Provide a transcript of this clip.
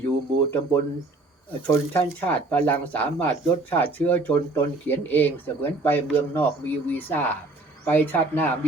อยู่หมู่ตำบล ชนชั้นชาติพลังสามารถยศชาติเชื้อชนตนเขียนเองเสมือนไปเมืองนอกมีวีซ่าไปชาติหน้า